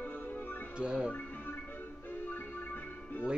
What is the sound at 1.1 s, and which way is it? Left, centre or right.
Music, left.